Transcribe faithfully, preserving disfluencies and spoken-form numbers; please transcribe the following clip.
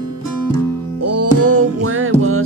Oh, where was